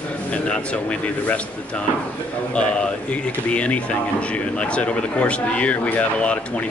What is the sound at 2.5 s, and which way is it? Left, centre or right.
Speech, left.